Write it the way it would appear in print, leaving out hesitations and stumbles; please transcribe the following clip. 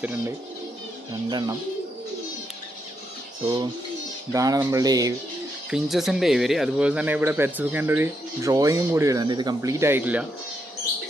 ഉണ്ട് രണ്ടെണ്ണം. സോ ഇതാണ് നമ്മളുടെ ഫിഞ്ചസിന്റെ ഏവിയറി. അതുപോലെ തന്നെ ഇവിടെ പെറ്റ്സ് ബുക്കിന്റെ ഒരു ഡ്രോയിങ്ങും കൂടി വരുന്നുണ്ട്. ഇത് കംപ്ലീറ്റ് ആയിട്ടില്ല.